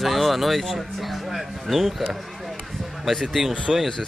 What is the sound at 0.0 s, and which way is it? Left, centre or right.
Speech, centre.